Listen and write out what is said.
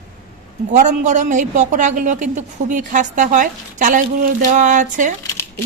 গরম গরম এই পকোড়াগুলো কিন্তু খুবই খাস্তা হয়, চালের গুঁড়ো দেওয়া আছে।